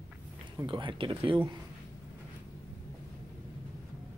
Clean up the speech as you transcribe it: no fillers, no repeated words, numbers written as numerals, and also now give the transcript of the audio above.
We'll go ahead and get a view.